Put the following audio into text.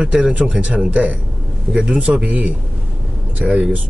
때는 좀 괜찮은데 이게 눈썹이 제가 이게.